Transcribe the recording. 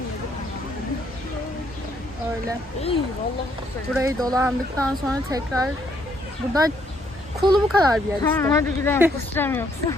Öyle. İyi vallahi. Burayı dolandıktan sonra tekrar buradan kulu bu kadar bir yer işte. Tamam hadi gidelim, kusacağım yoksa.